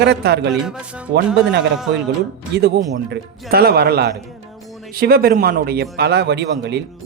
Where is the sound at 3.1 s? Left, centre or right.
Right.